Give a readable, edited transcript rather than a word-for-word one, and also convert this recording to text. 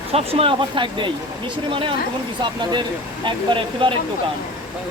সবসময় অফার থাকবেই। মিশরি মানে আনকমন কিছু, আপনাদের একবারে ফেভারিট দোকান।